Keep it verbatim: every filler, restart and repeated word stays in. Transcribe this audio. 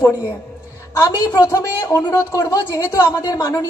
পড়িয়ে। আমি প্রথমে অনুরোধ করব, যেহেতু আমাদের মাননীয়।